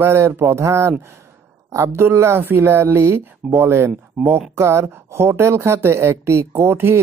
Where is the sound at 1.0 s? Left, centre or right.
Right.